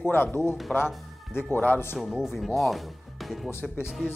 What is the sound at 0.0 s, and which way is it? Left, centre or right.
Speech, left.